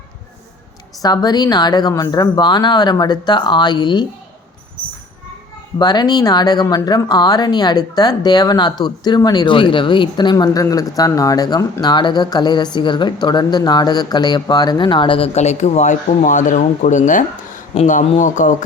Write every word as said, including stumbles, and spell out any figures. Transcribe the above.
சபரி நாடக மன்றம், பானாவரம் அடுத்த ஆயில். பரணி நாடக மன்றம், ஆரணி அடுத்த தேவனாத்தூர், திருமணி ரோடு. இரவு இத்தனை மன்றங்களுக்கு தான் நாடகம். நாடக கலை ரசிகர்கள் தொடர்ந்து நாடக கலையை பாருங்கள். நாடக கலைக்கு வாய்ப்பும் ஆதரவும் கொடுங்க. உங்கள் அம்மு அக்காவுக்கு.